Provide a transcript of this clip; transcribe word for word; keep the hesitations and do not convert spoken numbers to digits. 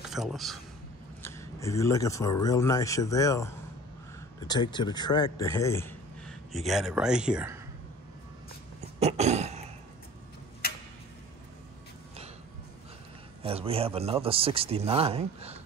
Fellas, if you're looking for a real nice Chevelle to take to the track, then hey, you got it right here. As we have another sixty-nine.